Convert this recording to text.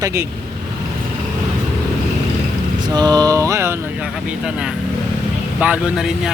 Taguig. So ngayon, nagkakabitan na. Bago na rin yan.